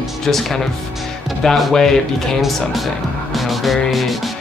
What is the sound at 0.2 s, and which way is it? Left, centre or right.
Speech, centre.